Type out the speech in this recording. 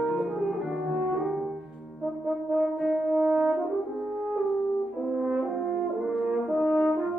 (no speech)